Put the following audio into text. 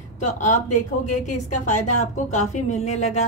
तो आप देखोगे कि इसका फ़ायदा आपको काफ़ी मिलने लगा।